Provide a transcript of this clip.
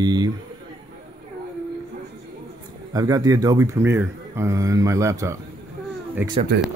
I've got the Adobe Premiere on my laptop, except it